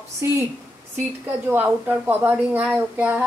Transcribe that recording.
Seed. Seed का जो outer covering है वो क्या है?